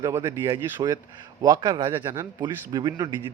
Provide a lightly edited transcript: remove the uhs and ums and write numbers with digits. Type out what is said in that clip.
মুর্শিদাবাদের ডিআইজি সৈয়দ ওয়াকার রাজা জানান, পুলিশ বিভিন্ন ডিজিটাল